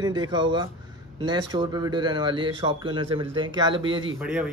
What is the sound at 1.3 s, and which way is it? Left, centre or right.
Speech, centre.